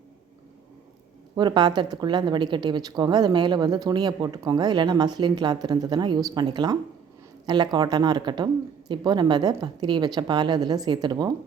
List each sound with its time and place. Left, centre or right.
1.4 s a woman's voice: centre